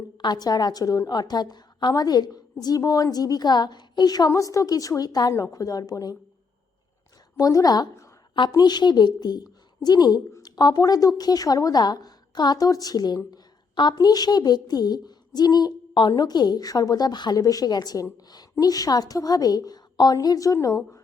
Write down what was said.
আচার আচরণ, অর্থাৎ আমাদের জীবন জীবিকা, এই সমস্ত কিছুই তার নখদর্পণে। বন্ধুরা, আপনি সেই ব্যক্তি যিনি অপরের দুঃখে সর্বদা কাতর ছিলেন। আপনি সেই ব্যক্তি যিনি অন্যকে সর্বদা ভালোবেসে গেছেন, নিঃস্বার্থভাবে অন্যের জন্য।